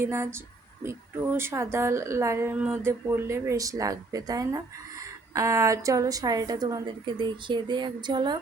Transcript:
না, একটু সাদা লালের মধ্যে পরলে বেশ লাগবে, তাই না? আর চলো শাড়িটা তোমাদেরকে দেখিয়ে দিই এক ঝলক।